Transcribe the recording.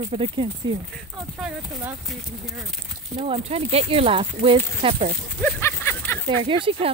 But I can't see her. I'll try not to laugh so you can hear her. No, I'm trying to get your laugh with Pepper. There, here she comes.